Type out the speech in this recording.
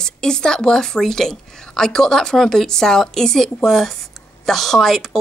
Is that worth reading? I got that from a boot sale. Is it worth the hype?